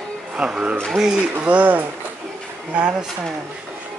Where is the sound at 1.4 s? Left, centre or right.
Right.